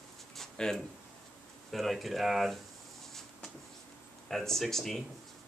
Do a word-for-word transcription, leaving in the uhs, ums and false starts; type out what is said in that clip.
And then I could add, add sixty.